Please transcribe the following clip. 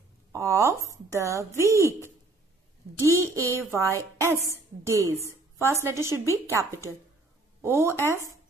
Of the week. DAYS, days. First letter should be capital. OF.